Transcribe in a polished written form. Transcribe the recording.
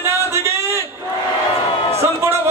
सम्पूर्ण।